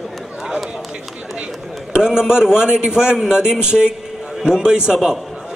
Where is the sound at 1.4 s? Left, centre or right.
Centre.